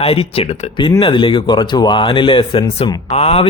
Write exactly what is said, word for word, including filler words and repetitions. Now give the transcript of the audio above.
അരിച്ചെടുത്ത് പിന്നെ അതിലേക്ക് കുറച്ച് വാനില എസൻസും. ആവശ്യ.